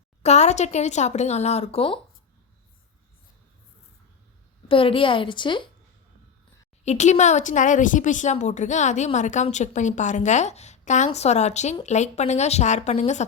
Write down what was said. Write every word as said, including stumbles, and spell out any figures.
கார சட்னி வச்சு சாப்பிடுங்க, நல்லாயிருக்கும். இப்போ ரெடி ஆயிடுச்சு. இட்லி மாவு வச்சு நிறைய ரெசிபிஸ்லாம் போட்டிருக்கேன், அதையும் மறக்காமல் செக் பண்ணி பாருங்கள். Thanks for வாட்சிங். லைக் பண்ணுங்கள், ஷேர் பண்ணுங்கள், சப்.